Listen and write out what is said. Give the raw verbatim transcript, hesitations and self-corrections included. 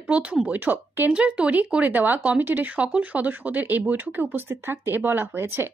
প্রথম বৈঠক। কেন্দ্রের তৈরি করে দেওয়া কমিটির সকল সদস্যদের এই বৈঠকে উপস্থিত থাকতে বলা হয়েছে।